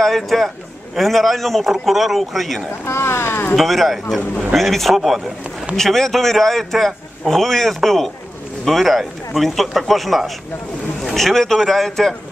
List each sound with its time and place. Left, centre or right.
0.0 s a man's voice: centre
2.8 s speech: left
3.5 s a man's voice: centre